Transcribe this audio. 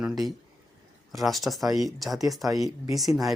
నుండి రాష్ట్ర స్థాయి, జాతీయ స్థాయి బీసీ నాయకులు.